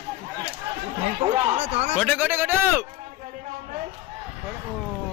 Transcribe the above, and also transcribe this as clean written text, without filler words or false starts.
కొట్టు కొట్టు కొట్టు.